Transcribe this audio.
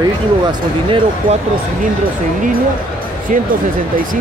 Vehículo gasolinero, 4 cilindros en línea, 165.